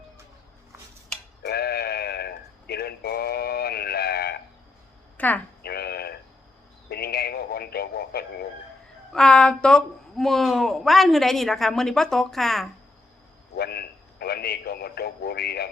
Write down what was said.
เออเจริญพรล่ะ ค่ะ เออ เป็นยังไงว่าฝนตกบ่ ตกมื้อวานคือใดนี่ล่ะค่ะมื้อนี้บ่ตกค่ะ วันนี้ก็มาตกบุรีรัมย์